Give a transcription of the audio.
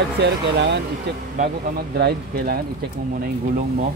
Sir, kailangan i-check bago ka mag-drive, kailangan i-check mo muna yung gulong mo.